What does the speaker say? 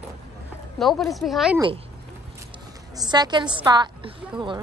Nobody's behind me. Second spot.